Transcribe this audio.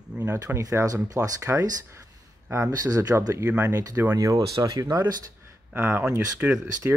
20,000 plus Ks. This is a job that you may need to do on yours. So if you've noticed on your scooter that the steering